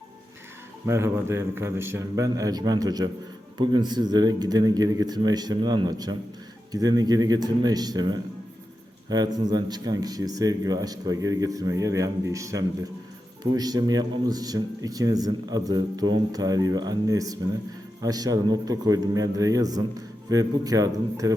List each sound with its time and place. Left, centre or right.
0.9 s speech: centre